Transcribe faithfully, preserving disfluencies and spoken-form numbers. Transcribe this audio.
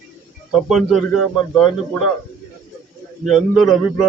తప్పనిసరిగా మన దాన్ని కూడా మీ అందరి అభిప్రాయం.